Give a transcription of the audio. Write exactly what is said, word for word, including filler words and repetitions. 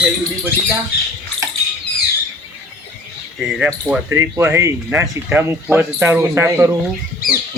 એરા પોતરી કોઈ ના સીધા હું પોચ હજાર ઓછા કરું.